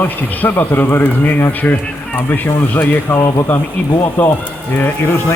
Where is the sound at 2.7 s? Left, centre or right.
Left.